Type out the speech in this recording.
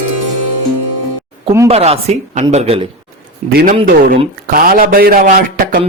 கும்பராசி அன்பர்களே, தினம்தோறும் காலபைரவாஷ்டகம்